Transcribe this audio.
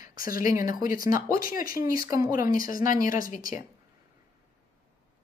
К сожалению, находится на очень-очень низком уровне сознания и развития.